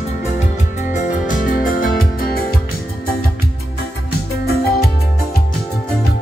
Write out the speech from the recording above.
(no speech)